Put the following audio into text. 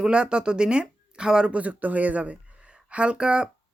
এগুলা ততদিনে খাওয়ার উপযুক্ত হয়ে যাবে। হালকা।